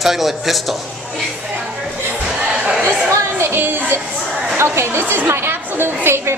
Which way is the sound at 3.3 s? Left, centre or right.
Right.